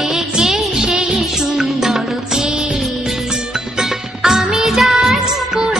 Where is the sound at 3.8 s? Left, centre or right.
Centre.